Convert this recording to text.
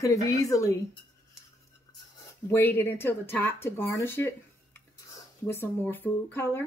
Could have easily waited until the top to garnish it with some more food color.